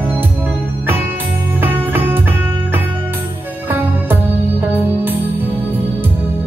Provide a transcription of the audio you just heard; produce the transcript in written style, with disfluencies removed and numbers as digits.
(no speech)